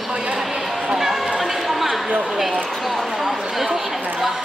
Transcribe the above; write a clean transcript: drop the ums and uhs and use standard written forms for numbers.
เดียวคืออะไรวะ ไหนวะ